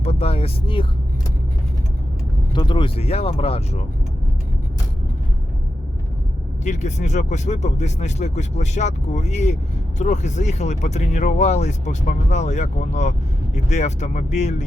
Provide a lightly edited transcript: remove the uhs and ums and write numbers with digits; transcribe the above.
Випадає сніг, то, друзі, я вам раджу. Тільки сніжок ось випав, десь знайшли якусь площадку і трохи заїхали, потренувались, повспоминали, як воно йде автомобіль.